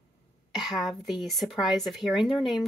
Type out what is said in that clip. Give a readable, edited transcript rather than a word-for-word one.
have the surprise of hearing their name